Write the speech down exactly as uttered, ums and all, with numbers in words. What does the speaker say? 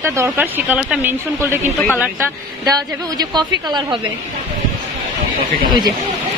দরকার সেই কালারটা মেনশন করলে কিন্তু কালারটা দেওয়া যাবে। ওই যে কফি কালার হবে, ওই যে।